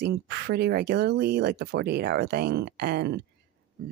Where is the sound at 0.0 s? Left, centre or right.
Right.